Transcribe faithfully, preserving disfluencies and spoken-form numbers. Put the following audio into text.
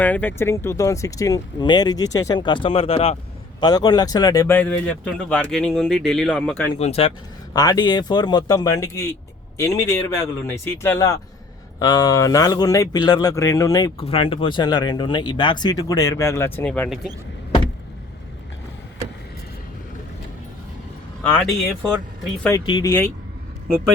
Manufacturing two thousand sixteen May registration. Customer ధర పదకొండు లక్షల డెబ్బై ఐదు వేలు చెప్తుండు. బార్గెనింగ్ ఉంది. ఢిల్లీలో అమ్మకానికి ఉంది సార్. ఆడి ఏ ఫోర్. మొత్తం బండికి ఎనిమిది ఎయిర్ బ్యాగులు ఉన్నాయి. సీట్లలో ఆ, నాలుగు ఉన్నాయి, పిల్లర్లకు రెండు ఉన్నాయి, ఫ్రంట్ పొజిషన్లో రెండు ఉన్నాయి. ఈ బ్యాక్ సీటుకు కూడా ఎయిర్ బ్యాగులు వచ్చినాయి బండికి. Audi A four three five T D I ముప్పై.